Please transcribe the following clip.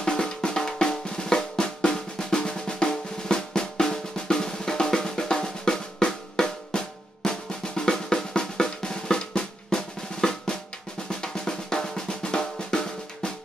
(no speech)